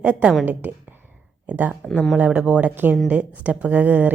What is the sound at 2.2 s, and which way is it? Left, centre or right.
A woman's voice, centre.